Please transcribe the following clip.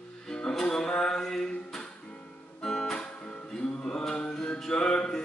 Ma mua mai. You are the darkest.